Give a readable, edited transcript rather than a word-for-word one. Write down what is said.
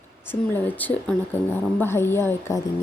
சிம்மில் வச்சு வணக்குங்க, ரொம்ப ஹையாக வைக்காதீங்க.